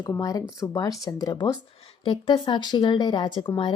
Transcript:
രാജകുമാരൻ സുഭാഷ് ചന്ദ്രബോസ്, രക്തസാക്ഷികളുടെ രാജകുമാരൻ.